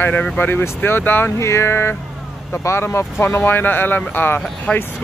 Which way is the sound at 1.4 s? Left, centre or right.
Left.